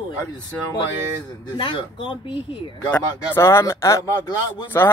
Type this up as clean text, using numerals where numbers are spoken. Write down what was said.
I can just sit on my ass and just not gonna be here. Got my Glock with me.